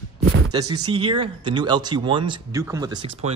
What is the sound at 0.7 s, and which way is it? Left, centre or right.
Speech, right.